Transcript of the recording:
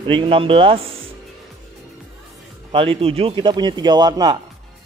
Ring 16 kali 7 kita punya 3 warna.